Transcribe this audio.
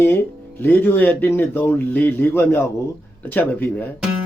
လေးကြိုးရဲ့1 2 3 4 4ခွက်မြောက်ကိုတစ်ချက်ပဲဖိပဲ။